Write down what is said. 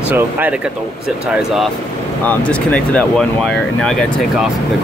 So I had to cut the zip ties off, disconnected that one wire, and now I got to take off the